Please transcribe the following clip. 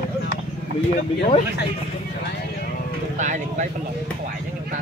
Bị gối. Tay thì bay phần lỏng khỏi.